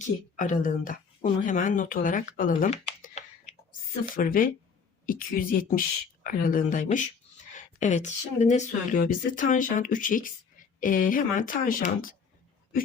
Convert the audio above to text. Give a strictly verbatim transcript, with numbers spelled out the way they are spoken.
Aralığında. Bunu hemen not olarak alalım. sıfır ve iki yüz yetmiş aralığındaymış. Evet, şimdi ne söylüyor bize? Tanjant üç x, e, hemen tanjant.